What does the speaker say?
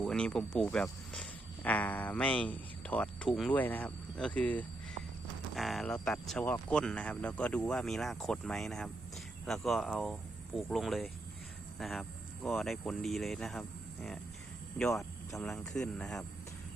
อันนี้ผมปลูกแบบ ไม่ถอดถุงด้วยนะครับ ก็คือ เราตัดเฉพาะก้นนะครับ แล้วก็ดูว่ามีรากขดไหมนะครับ แล้วก็เอาปลูกลงเลย นะครับ ก็ได้ผลดีเลยนะครับเนี่ย ยอดกำลังขึ้นนะครับ